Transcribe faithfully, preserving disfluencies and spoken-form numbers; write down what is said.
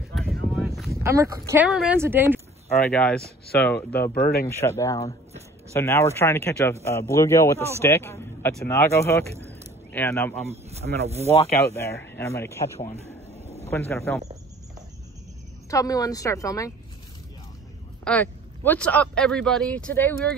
I'm rec- cameraman's a danger. All right, guys. So the birding shut down. So now we're trying to catch a, a bluegill with a stick, a Tanago hook, and I'm, I'm, I'm gonna walk out there and I'm gonna catch one. Quinn's gonna film. Tell me when to start filming. All right. What's up, everybody? Today we are